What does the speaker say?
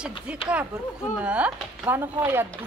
Dekabr kuni va nihoyat.